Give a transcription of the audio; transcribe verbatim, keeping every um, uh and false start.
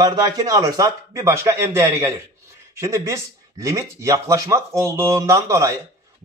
Yukarıdakini alırsak bir başka m değeri gelir. Şimdi biz limit yaklaşmak olduğundan dolayı.